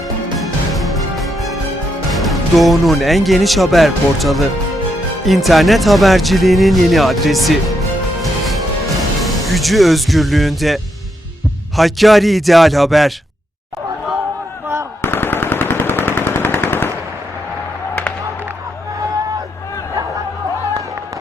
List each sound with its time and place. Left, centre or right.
0.3 s music: centre
2.0 s speech: centre
8.2 s music: centre
11.8 s speech: centre
15.0 s machine gun: left